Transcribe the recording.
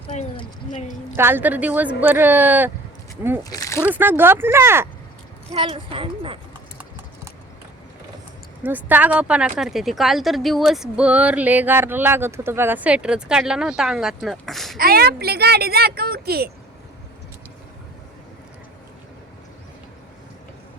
काल तर दिवसभर कृष्णा गप ना. नुसता आगावपणा करते ती. काल तर दिवसभर लय गार लागत होतं बघा, स्वेटरच काढला नव्हता अंगातनं. आई, आपली गाडी दाखव की.